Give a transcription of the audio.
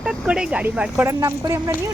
হঠাৎ করে গাড়ি বার করার নাম করে আমরা নিউ।